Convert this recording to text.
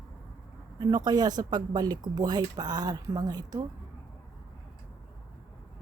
Ano kaya sa pagbalik ko, buhay pa mga ito?